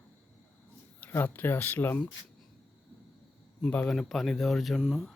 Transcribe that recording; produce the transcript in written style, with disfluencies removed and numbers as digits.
রাত্রে আসলাম বাগানে পানি দেওয়ার জন্য।